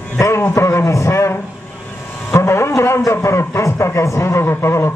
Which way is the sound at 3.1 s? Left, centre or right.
Left.